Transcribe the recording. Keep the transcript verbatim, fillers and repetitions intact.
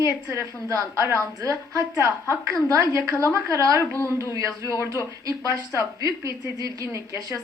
Emniyet tarafından arandığı, hatta hakkında yakalama kararı bulunduğu yazıyordu. İlk başta büyük bir tedirginlik yaşasa